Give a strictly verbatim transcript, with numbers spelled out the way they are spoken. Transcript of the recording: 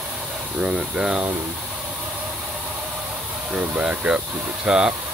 Run it down and go back up to the top.